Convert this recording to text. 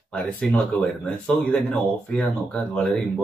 പരസ്യങ്ങളൊക്കെ വരുന്നത്. സോ ഇതെങ്ങനെ ഓഫ് ചെയ്യാൻ നോക്കുക, അത് വളരെ.